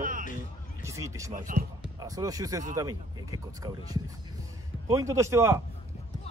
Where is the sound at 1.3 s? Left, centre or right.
Right.